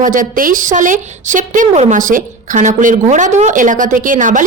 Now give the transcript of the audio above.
2023 সালে সেপ্টেম্বর মাসে খানাকুলের ঘোড়াদহ এলাকা থেকে নাবালিকা।